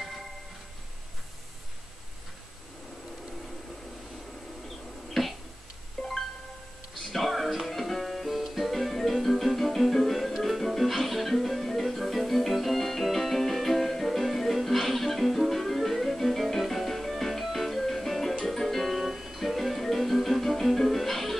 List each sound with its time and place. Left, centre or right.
5.2 s a sound: centre
6.0 s music: centre
19.1 s guitar: centre
19.4 s music: centre